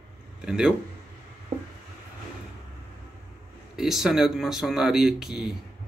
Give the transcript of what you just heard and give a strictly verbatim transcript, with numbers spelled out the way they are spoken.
Entendeu? Esse anel de maçonaria aqui.